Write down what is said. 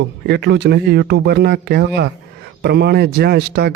એટલું જ નહીં, યુટ્યુબરના કહેવા પ્રમાણે જ્યાં.